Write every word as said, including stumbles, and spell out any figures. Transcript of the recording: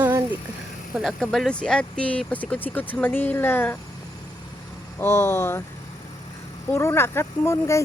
Di ka, wala kabalo si ate, pasikot-sikot sa Manila. Oh. Puro na katmon, guys.